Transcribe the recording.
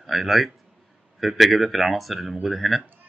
Highlight، فيبدأ يجيب لك العناصر اللي موجودة هنا.